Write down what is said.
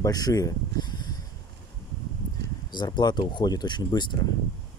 Большие. Зарплата уходит очень быстро.